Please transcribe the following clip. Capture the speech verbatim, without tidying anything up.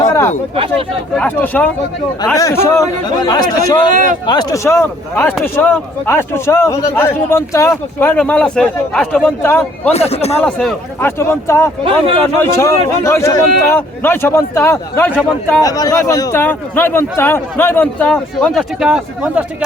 আটশো আটশো আটশো আটশো আটশো আটশো আটশো পঞ্চাশ কয়েক মাল আছে। আটশো পঞ্চাশ পঞ্চাশ টাকা মাল আছে। আটশো পঞ্চাশ পঞ্চাশ নয়শো নয়শো পঞ্চাশ নয়শো পঞ্চাশ নয়শো পঞ্চাশ নয় পঞ্চাশ নয় পঞ্চাশ নয় পঞ্চাশ পঞ্চাশ টাকা পঞ্চাশ টাকা।